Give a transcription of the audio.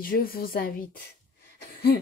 Je vous invite.